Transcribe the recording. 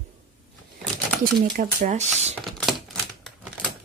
কিছু makeup brush.